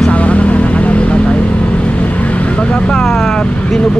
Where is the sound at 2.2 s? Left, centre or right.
Left.